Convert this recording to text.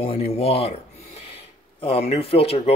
Any water. New filter